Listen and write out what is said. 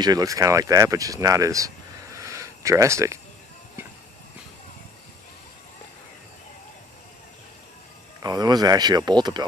Usually looks kind of like that, but just not as drastic. Oh, there was actually a bolt up.